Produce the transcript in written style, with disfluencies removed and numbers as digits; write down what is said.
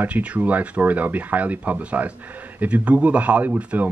Touchy true life story that would be highly publicized. If you Google the Hollywood film